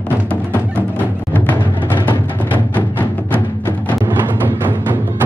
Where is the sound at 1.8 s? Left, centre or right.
Left.